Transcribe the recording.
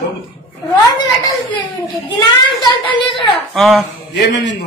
రోజు పెట్టాల్సింది దినాన్ని దొంగతనం చేసాడు. ఏమేమి?